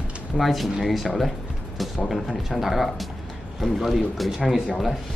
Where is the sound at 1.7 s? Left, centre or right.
Centre.